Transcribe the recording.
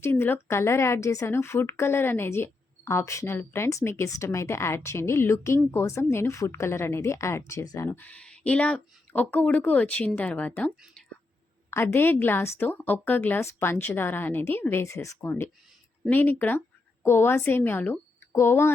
ఇందులో colour add చేశాను. Food colour అనేది ఆప్షనల్ ఫ్రెండ్స్, మీకు ఇష్టమైతే యాడ్ చేయండి. లుకింగ్ కోసం నేను ఫుడ్ కలర్ అనేది యాడ్ చేశాను. ఇలా ఒక్క ఉడుకు వచ్చిన తర్వాత అదే గ్లాస్తో ఒక్క గ్లాస్ పంచదార అనేది వేసేసుకోండి. నేను ఇక్కడ కోవా సేమియాలు కోవా.